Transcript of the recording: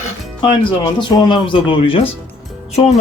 Aynı zamanda soğanlarımızı da doğrayacağız. Soğanlar